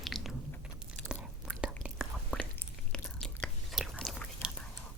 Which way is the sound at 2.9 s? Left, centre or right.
Centre.